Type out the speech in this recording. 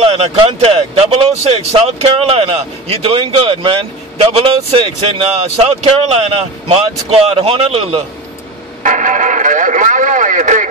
Contact 006 South Carolina. You're doing good, man. 006 in South Carolina, Mod Squad, Honolulu. That's my lawyer. Take